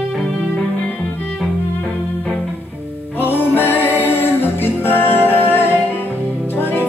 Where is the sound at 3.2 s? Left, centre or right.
Left.